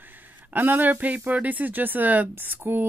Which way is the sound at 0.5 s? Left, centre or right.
Right.